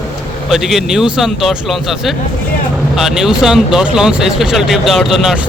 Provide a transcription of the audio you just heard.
ওইদিকে নিউসান 10 লঞ্চ আছে, আর নিউসান 10 launch special trip দেওয়ার জন্য আসছে।